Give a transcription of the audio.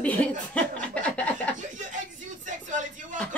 Bit. You exude sexuality. You walk.